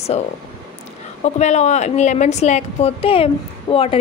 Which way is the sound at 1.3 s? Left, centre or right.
Left.